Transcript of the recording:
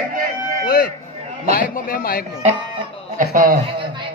ઓય, માઇકમાં બે, માઇકમાં.